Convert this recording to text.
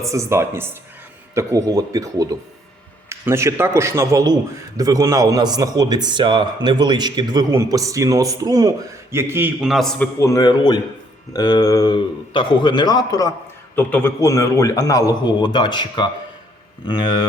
Працездатність такого от підходу. Значить, також на валу двигуна у нас знаходиться невеличкий двигун постійного струму, який у нас виконує роль тахогенератора, тобто виконує роль аналогового датчика.